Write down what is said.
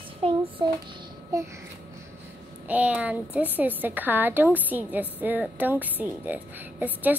Thing, so yeah. And this is the car. Don't see this. Don't see this. It's just.